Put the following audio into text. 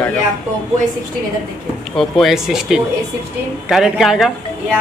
ये आपको Oppo A16 इधर देखिए। Oppo A16। Oppo A16 क्या रेट क्या आएगा? ये।